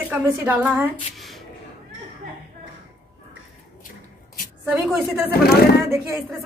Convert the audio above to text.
कम बेसी डालना है। सभी को इसी तरह से बना लेना है। देखिए इस तरह से।